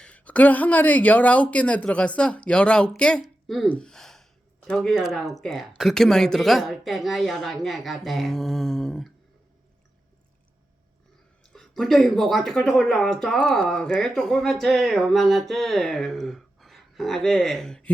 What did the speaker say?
그 항아리에 19개나 들어갔어? 19개? 응. 저기 19개. 그렇게 많이 들어가? 10개가 11개가 돼. 근데 이 뭐가 저까지 올라왔어? 그게 조그맣지, 요만하지. 항아리.